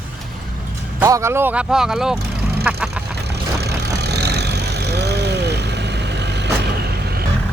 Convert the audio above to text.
พ่อกับลูกครับ พ่อกับลูก เออ